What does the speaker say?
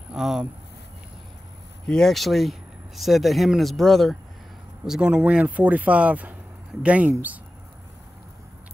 He actually said that him and his brother was going to win 45 games.